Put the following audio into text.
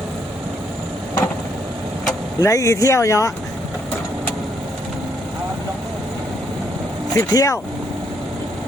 เหลืออีกกี่เที่ยวเนาะ 10 เที่ยว